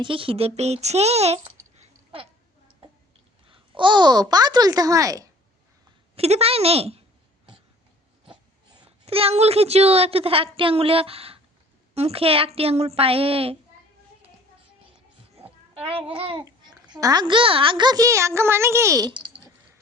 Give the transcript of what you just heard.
কি খিদে পেয়েছে? ও পা তুলতে হয়, খিদে পায়নি? তাহলে আঙ্গুল খেচু, একটি আঙ্গুলে মুখে, একটি আঙ্গুল পায়ে। আজ্ঞা আজ্ঞা কি? আজ্ঞা মানে কি?